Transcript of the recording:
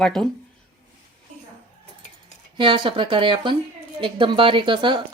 वाटून. हे अशा प्रकारे आपण एकदम बारीक असं.